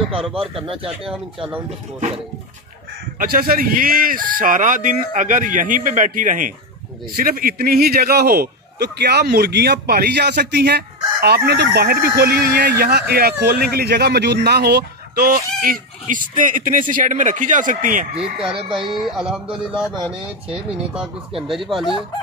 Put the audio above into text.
कारोबार करना चाहते हैं, हम इंशाल्लाह उनको सपोर्ट करेंगे। अच्छा सर, ये सारा दिन अगर यहीं पे बैठी रहें, सिर्फ इतनी ही जगह हो तो क्या मुर्गियां पाली जा सकती हैं? आपने तो बाहर भी खोली हुई हैं, यहाँ खोलने के लिए जगह मौजूद ना हो तो इतने से शेड में रखी जा सकती हैं? जी प्यारे भाई, अल्हम्दुलिल्लाह मैंने 6 महीने तक इसके अंदर ही पाली है।